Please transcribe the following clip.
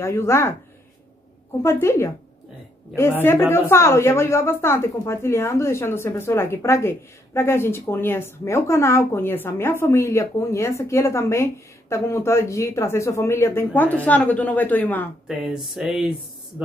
Ajudar, compartilha. É sempre que eu falo, já vai ajudar bastante, compartilhando, deixando sempre seu like. Para quê? Para que a gente conheça meu canal, conheça a minha família, conheça que ela também está com vontade de trazer sua família. Tem quantos anos que tu não vê tua irmã? Tem 6.